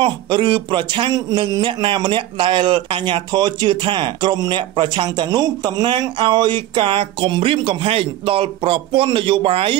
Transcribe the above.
ឬប្រឆាំងនឹងអ្នកណាម្នាក់ដែលអាជ្ញាធរជឿថាក្រុមអ្នកប្រឆាំងទាំងនោះតំណាងឲ្យការគំរាមកំហែងដល់ប្រព័ន្ធនយោបាយ។